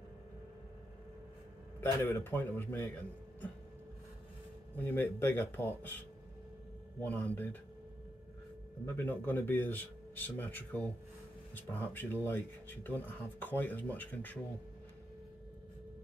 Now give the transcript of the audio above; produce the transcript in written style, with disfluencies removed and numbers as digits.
But anyway, the point I was making, when you make bigger pots one-handed, they're maybe not going to be as symmetrical as perhaps you'd like, so you don't have quite as much control.